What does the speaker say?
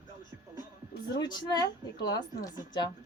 Зручне і класне взуття.